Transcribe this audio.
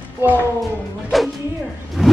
Whoa, look at here.